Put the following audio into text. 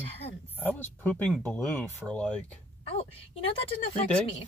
Intense. I was pooping blue for like Oh, you know that didn't affect me.